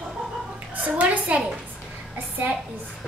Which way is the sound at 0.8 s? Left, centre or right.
Right.